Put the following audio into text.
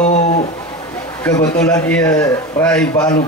Kebetulan iha rai balu.